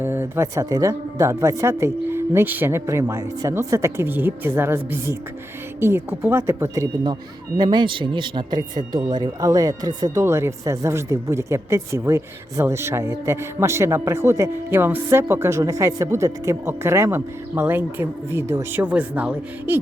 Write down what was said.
20-й, да? Да, 20-й нижче не приймаються. Ну, це таки в Єгипті зараз бзік. І купувати потрібно не менше, ніж на 30 доларів. Але 30 доларів — це завжди в будь-якій аптеці ви залишаєте. Машина приходить, я вам все покажу. Нехай це буде таким окремим маленьким відео, щоб ви знали. І